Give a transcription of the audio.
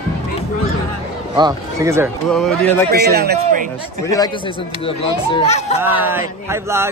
Ah, sige sir. What would you like to say? Pray lang, let's pray. Yes. Would you like to say something to the vlog, sir? Hi! Hi, vlog!